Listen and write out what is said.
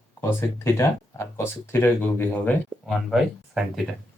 Cosec theta, R cosec theta equal কি হবে? One by sine theta.